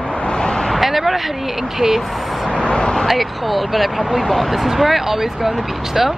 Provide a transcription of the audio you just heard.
And I brought a hoodie in case I get cold, but I probably won't. This is where I always go on the beach though.